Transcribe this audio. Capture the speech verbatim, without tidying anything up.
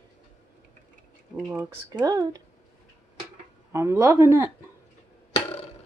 Looks good. I'm loving it.